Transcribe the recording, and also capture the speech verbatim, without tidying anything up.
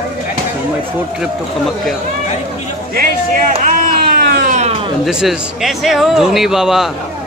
So my fourth trip to Kamakhya. And this is Dhoni Baba.